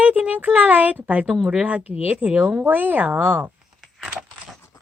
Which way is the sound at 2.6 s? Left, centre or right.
Right.